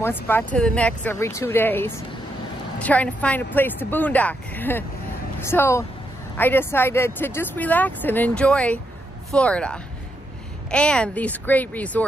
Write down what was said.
One spot to the next every 2 days, trying to find a place to boondock. So I decided to just relax and enjoy Florida and these great resorts.